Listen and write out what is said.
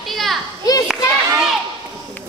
గట్టిగా.